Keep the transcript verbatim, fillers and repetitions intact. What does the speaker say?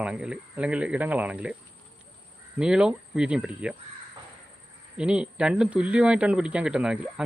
ആണെങ്കിൽ അല്ലെങ്കിൽ ഇടങ്ങളാണെങ്കിൽ നീളവും വീതിയും പിടിക്കുക. ഇനി രണ്ടും തുല്യമായിട്ടാണ് പിടിക്കാൻ കിട്ടുന്നതെങ്കിൽ.